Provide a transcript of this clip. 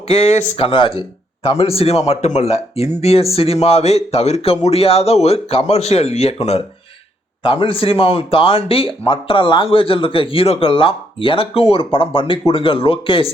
Lokesh Kanagaraj Tamil cinema மட்டுமல்ல, இந்திய சினிமாவே தவிர்க்க முடியாத ஒரு கமர்ஷியல் இயக்குனர். தமிழ் சினிமாவை தாண்டி மற்ற லாங்குவேஜில் இருக்க ஹீரோக்கள்லாம் எனக்கும் ஒரு படம் பண்ணி கொடுங்க லோகேஷ்.